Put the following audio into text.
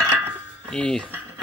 И